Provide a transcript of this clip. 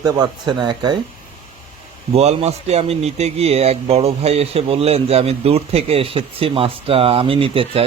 পারছে না একাই। বোয়াল মাছটি আমি নিতে গিয়ে এক বড় ভাই এসে বললেন যে আমি দূর থেকে এসেছি, মাছটা আমি নিতে চাই।